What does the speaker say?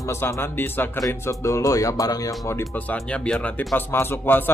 Pemesanan di screenshot dulu ya barang yang mau dipesannya, biar nanti pas masuk WhatsApp.